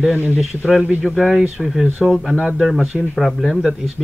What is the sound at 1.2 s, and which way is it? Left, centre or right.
A man's voice, centre.